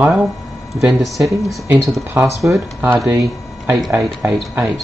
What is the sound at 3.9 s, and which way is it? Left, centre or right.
Speech, right.